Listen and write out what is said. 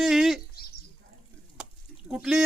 कुठली.